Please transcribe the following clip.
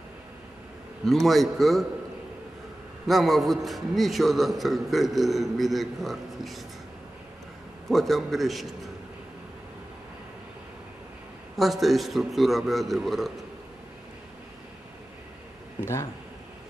Numai că n-am avut niciodată încredere în mine ca artist. Poate am greșit. Asta e structura mea adevărată. Da.